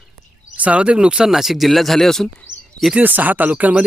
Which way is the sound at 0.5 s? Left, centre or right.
Right.